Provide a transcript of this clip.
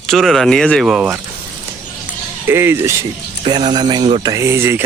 চোরেরা নিয়ে যাইবো আবার। এই যে সেই ব্যানানা ম্যাঙ্গোটা, এই যে।